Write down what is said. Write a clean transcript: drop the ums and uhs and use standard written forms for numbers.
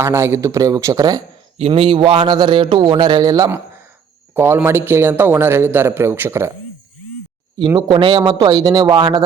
ವಾಹನ ಆಗಿದ್ದು ಪ್ರಿಯ ವೀಕ್ಷಕರೇ. ಇನ್ನು ಈ ವಾಹನದ ರೇಟು ಓನರ್ ಹೇಳಿಲ್ಲ, ಕಾಲ್ ಮಾಡಿ ಕೇಳಿ ಅಂತ ಓನರ್ ಹೇಳಿದ್ದಾರೆ ಪ್ರಿಯ ವೀಕ್ಷಕರೇ. ಇನ್ನು ಕೊನೆಯ ಮತ್ತು ಐದನೇ ವಾಹನದ.